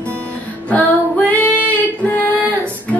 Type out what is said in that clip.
My weakness.